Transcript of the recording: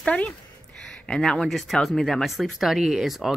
Study. And that one just tells me that my sleep study is all